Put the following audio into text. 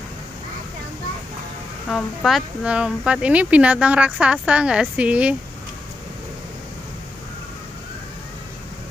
Lompat, lompat. Ini binatang raksasa nggak sih?